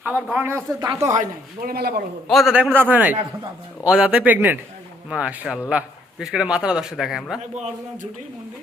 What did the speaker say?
আবার ঘটনা হচ্ছে দাঁতও হয় নাই, বড় মেলা বড় হবে। অদাঁত, এখন দাঁত হয় নাই? এখন দাঁত হয়। অদাঁতে প্রেগনেন্ট, মাশাআল্লাহ। বিশেষ করে মাথাটা দর্শক দেখাই আমরা। অরিজিনাল ঝুটি মুন্ডি।